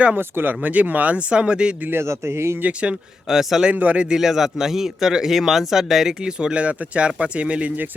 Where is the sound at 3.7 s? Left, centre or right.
Right.